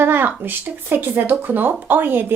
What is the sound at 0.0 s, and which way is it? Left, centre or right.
A woman's voice, right.